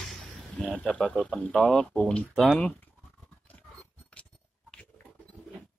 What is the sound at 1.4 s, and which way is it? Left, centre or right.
Speech, centre.